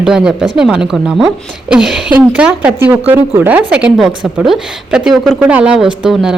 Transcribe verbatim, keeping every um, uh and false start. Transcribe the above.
అని చెప్పేసి మేము అనుకున్నాము. ఇంకా ప్రతి ఒక్కరు కూడా సెకండ్ బాక్స్ అప్పుడు ప్రతి ఒక్కరు కూడా అలా వస్తూ ఉన్నారు.